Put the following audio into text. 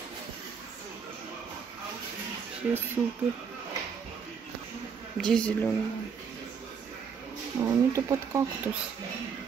Все супер. Где зеленый? А, ну это под кактус.